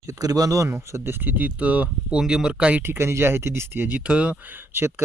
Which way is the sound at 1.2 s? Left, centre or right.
Right.